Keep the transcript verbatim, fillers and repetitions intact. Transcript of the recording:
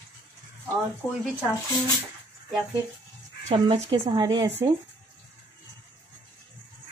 और कोई भी चाकू या फिर चम्मच के सहारे ऐसे।